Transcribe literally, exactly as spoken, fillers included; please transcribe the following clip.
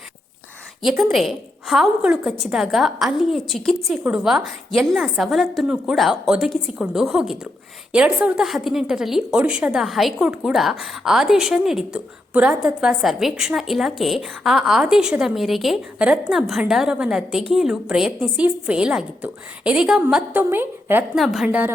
ಯಾಕಂದ್ರೆ ಹಾವುಗಳು ಕಚ್ಚಿದಾಗ ಅಲ್ಲಿಯೇ ಚಿಕಿತ್ಸೆ ಕೊಡುವ ಎಲ್ಲ ಸವಲತ್ತನ್ನು ಕೂಡ ಒದಗಿಸಿಕೊಂಡು ಹೋಗಿದ್ರು. ಎರಡ್ ಸಾವಿರದ ಹದಿನೆಂಟರಲ್ಲಿ ಒಡಿಶಾದ ಹೈಕೋರ್ಟ್ ಕೂಡ ಆದೇಶ ನೀಡಿತ್ತು. ಪುರಾತತ್ವ ಸರ್ವೇಕ್ಷಣಾ ಇಲಾಖೆ ಆ ಆದೇಶದ ಮೇರೆಗೆ ರತ್ನ ಭಂಡಾರವನ್ನು ತೆಗೆಯಲು ಪ್ರಯತ್ನಿಸಿ ಫೇಲ್ ಆಗಿತ್ತು. ಇದೀಗ ಮತ್ತೊಮ್ಮೆ ರತ್ನ ಭಂಡಾರ.